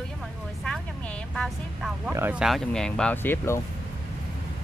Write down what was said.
Với mọi người 600 ngàn em bao ship toàn quốc. Rồi 600 ngàn bao ship luôn.